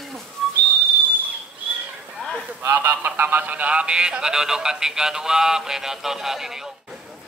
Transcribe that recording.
Babak pertama sudah habis, kedudukan 3-2, Predator saat ini.